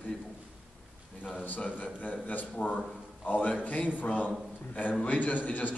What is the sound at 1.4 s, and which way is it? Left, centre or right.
A man's voice, left.